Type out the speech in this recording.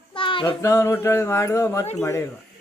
ರತ್ನವನ ಹುಟ್ಟಳಿ ಮಾಡಿದ ಮತ್ತೆ ಮಾಡಿಲ್ಲ.